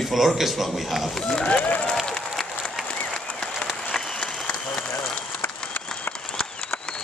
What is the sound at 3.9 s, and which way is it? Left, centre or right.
Applause, centre.